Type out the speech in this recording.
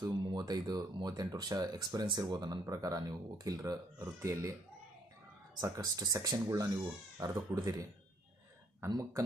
35, 38 ವರ್ಷ ಎಕ್ಸ್ಪೀರಿಯನ್ಸ್ ಇರ್ಬೋದು ನನ್ನ ಪ್ರಕಾರ. ನೀವು ವಕೀಲರ ವೃತ್ತಿಯಲ್ಲಿ ಸಾಕಷ್ಟು ಸೆಕ್ಷನ್ಗಳನ್ನ ನೀವು ಅರ್ಧ ಕುಡ್ದಿರಿ. ಅನ್ಮಕ್ಕ.